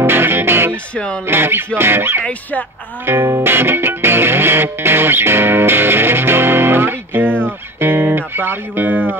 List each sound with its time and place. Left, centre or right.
0.0 s music: right
0.9 s speech: centre
1.2 s speech: right
3.1 s music: right
7.4 s speech: right